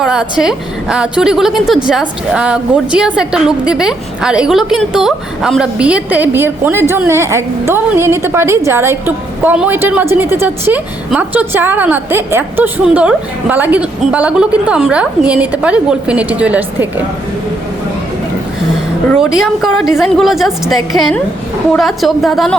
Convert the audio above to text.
করা আছে। চুড়িগুলো কিন্তু জাস্ট গর্জিয়াস একটা লুক দিবে। আর এগুলো কিন্তু আমরা বিয়েতে, বিয়ের কোণের জন্য একদম নিয়ে নিতে পারি। যারা একটু কম ওয়েটের মাঝে নিতে চাচ্ছি, মাত্র 4 আনাতে এত সুন্দর বালাগুলো কিন্তু আমরা নিয়ে নিতে পারি গোল্ডফিনিটি জুয়েলার্স থেকে। রোডিয়াম করা ডিজাইনগুলো জাস্ট দেখেন, পুরা চোখ ধাঁধানো।